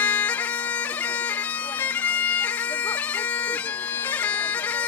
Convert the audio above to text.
(no speech)